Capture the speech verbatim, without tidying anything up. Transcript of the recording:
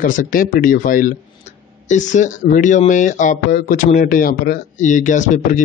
कर सकते हैं P D F file. इस वीडियो में आप कुछ मिनट यहाँ पर ये गैस पेपर की।